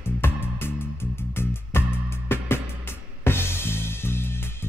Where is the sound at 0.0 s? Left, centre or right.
Left.